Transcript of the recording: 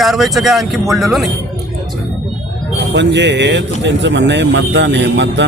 कारवाईचं काय आणखी बोललेलो नाही. आपण जे आहे तर त्यांचं म्हणणं आहे मतदान आहे, मतदान.